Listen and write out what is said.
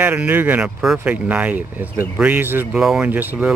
Chattanooga on a perfect night. If the breeze is blowing just a little.